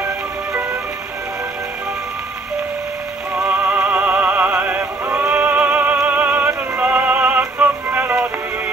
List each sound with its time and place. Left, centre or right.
3.3 s music: centre